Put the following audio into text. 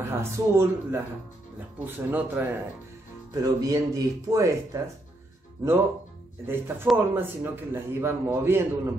Azul, las puso en otra, pero bien dispuestas, no de esta forma, sino que las iban moviendo, una.